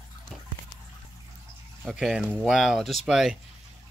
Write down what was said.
Okay, and wow, just by